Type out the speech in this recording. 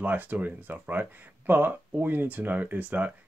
Life story and stuff, right? But all you need to know is that